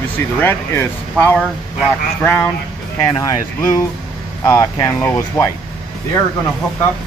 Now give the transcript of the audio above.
You see the red is power, black is ground, CAN high is blue, CAN low is white. They are going to hook up.